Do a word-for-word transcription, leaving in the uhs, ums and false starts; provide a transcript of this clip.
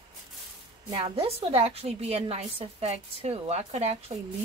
Now this would actually be a nice effect too. I could actually leave